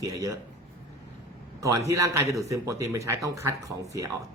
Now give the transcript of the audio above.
สียเยอะ ก่อนที่ร่างกายจะดูดซึมโปรตีนไปใช้ต้องคัดของเสียออก